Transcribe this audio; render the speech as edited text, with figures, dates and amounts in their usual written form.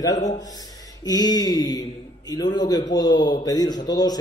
Algo. Y lo único que puedo pediros a todos.